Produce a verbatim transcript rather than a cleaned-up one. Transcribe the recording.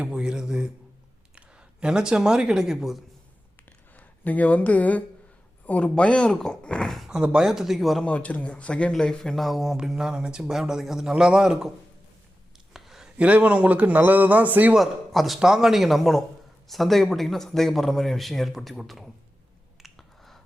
போகிறது. நினச்ச மாதிரி கிடைக்க போகுது. நீங்கள் வந்து ஒரு பயம் இருக்கும், அந்த பயத்தை தூக்கி ஓரமாக வச்சுருங்க. செகண்ட் லைஃப் என்ன ஆகும் அப்படின்லாம் நினச்சி பயப்படாதீங்க. அது நல்லா தான் இருக்கும். இறைவன் உங்களுக்கு நல்லதை தான் செய்வார். அது ஸ்ட்ராங்காக நீங்கள் நம்பணும். சந்தேகப்பட்டீங்கன்னா சந்தேகப்படுற மாதிரி விஷயம் ஏற்படுத்தி கொடுத்துருவோம்.